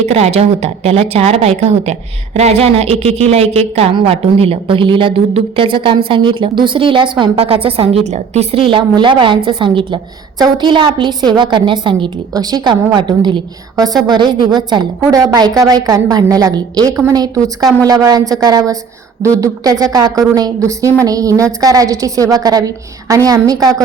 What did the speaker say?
एक राजा होता, त्याला चार बायका होत्या. राजानं एकेकीला एक एक काम वाटून दिलं. पहिलीला दूध दुभत्याचं काम सांगितलं, दुसरीला स्वयंपाकाचं सांगितलं, तिसरीला मुलाबाळांचं सांगितलं, चौथीला आपली सेवा करण्यास सांगितली. अशी कामं वाटून दिली. असं बरेच दिवस चाललं. पुढं बायका बायकां भांडणं लागली. एक म्हणे, तूच का मुलाबाळांचं करावंस, दूध दुभत्याचं का करू नये? दुसरी म्हणे, हिनंच का राजाची सेवा करावी आणि आम्ही का करू?